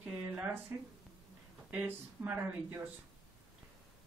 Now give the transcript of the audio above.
Que Él hace es maravilloso.